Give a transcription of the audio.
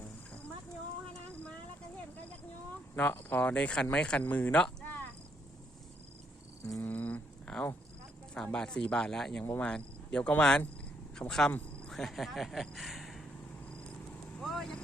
มักโยฮะนะมาแล้วก็เห็นก็ยักโย เนาะพอได้คันไม้คันมือเนาะ จ้า เอา3 บาท 4 บาทแล้วยังประมาณ เดี๋ยวก็มานค่ำๆ โอ้ยอยาก